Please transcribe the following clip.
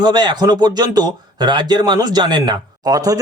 হবে এখনও পর্যন্ত রাজ্যের মানুষ জানেন না। অথচ।